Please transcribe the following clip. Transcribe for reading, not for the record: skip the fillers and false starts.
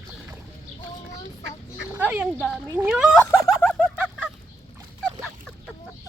Ay, ang dami nyo!